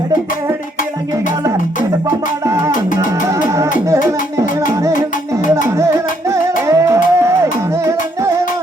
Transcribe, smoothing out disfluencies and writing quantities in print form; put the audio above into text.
தேடி கிழங்குகளை எடுப்பமாடா. நன்னே நானே நன்னே நானே நன்னே நானே நன்னே.